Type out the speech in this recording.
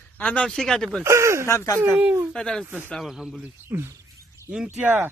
আমি শিখাতে বল, থাম থাম থাম। আমি বলি ইন্ডিয়া।